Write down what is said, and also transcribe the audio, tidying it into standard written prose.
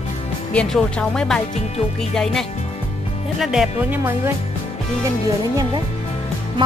Biển số 67 chính chủ kỳ giấy này. Rất là đẹp luôn nha mọi người. Nhìn gần giữa lên nha đấy.